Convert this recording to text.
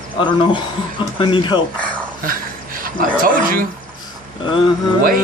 I don't know. I need help. I told you. Way.